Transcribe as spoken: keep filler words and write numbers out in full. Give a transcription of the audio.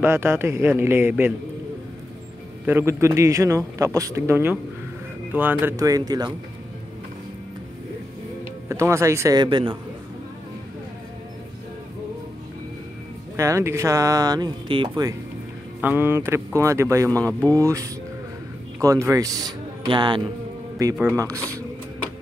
Bata to eh. Ayan, eleven. Pero good condition, oh. Tapos, tignan nyo, two hundred twenty lang. Ito nga size seven, oh. Kaya lang, hindi ko siya, ano eh, tipo eh. Ang trip ko nga, di ba, yung mga Boost, Converse. Yan, Paper Max.